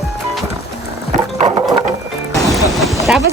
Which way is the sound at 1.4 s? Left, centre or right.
Centre.